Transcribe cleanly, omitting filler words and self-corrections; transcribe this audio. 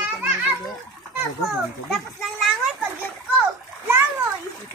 Tapos nang langoy, pag ko. Langoy.